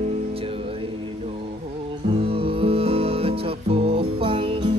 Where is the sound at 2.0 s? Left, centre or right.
Right.